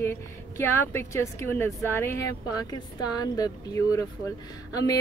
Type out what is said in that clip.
क्या पिक्चर्स क्यों नज़ारे हैं। Pakistan the beautiful.